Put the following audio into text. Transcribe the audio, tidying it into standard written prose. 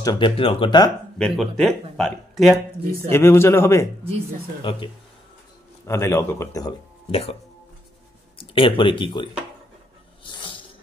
Of ডেপ্টের অঙ্কটা বের করতে পারি। ক্লিয়ার? এভাবে বোঝালে হবে? ওকে, আর নাহলে অঙ্ক করতে হবে। দেখো, এরপরে কি করি?